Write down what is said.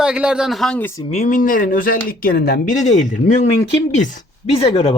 Aşağıdakilerden hangisi müminlerin özelliklerinden biri değildir? Mümin kim? Biz. Bize göre.